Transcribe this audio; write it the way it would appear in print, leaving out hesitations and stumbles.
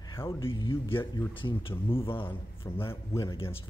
How do you get your team to move on from that win against